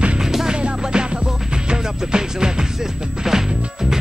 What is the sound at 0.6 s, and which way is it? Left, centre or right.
Music, right.